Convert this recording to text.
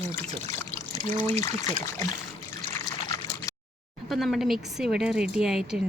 യോജിപ്പിച്ചെടുക്കാം. അപ്പം നമ്മുടെ മിക്സ് ഇവിടെ റെഡി ആയിട്ടുണ്ട്.